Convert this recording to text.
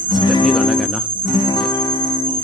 สเต็ปนี้ก่อนแล้วกันเนาะ